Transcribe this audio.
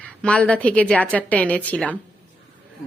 মালদা থেকে যে আচারটা এনেছিলাম।